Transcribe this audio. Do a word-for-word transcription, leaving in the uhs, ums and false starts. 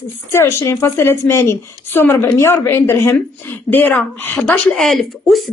ستة وعشرين فاصلة ثمانين، سوم ربعمية وأربعين درهم، دايرة حداش ألف.